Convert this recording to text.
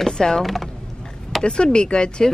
So this would be good too.